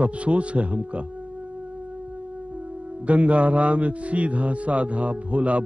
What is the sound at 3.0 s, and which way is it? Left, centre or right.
A man's voice, right.